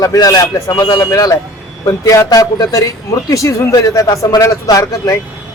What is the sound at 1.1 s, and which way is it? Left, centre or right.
Speech, left.